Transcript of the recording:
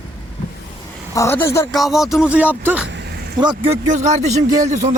Arkadaşlar kahvaltımızı yaptık. Burak Gökgöz kardeşim geldi sonra.